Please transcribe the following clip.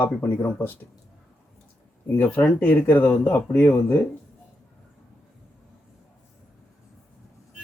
Copy பண்ணிக்கிறோம். First இங்கே front இருக்கிறத வந்து அப்படியே வந்து.